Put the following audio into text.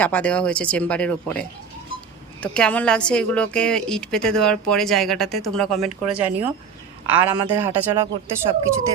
চাপা দেওয়া হয়েছে চেম্বারের ওপরে। তো কেমন লাগছে এগুলোকে ইট পেতে দেওয়ার পরে জায়গাটাতে, তোমরা কমেন্ট করে জানিও। আর আমাদের হাঁটাচলা করতে সব কিছুতে।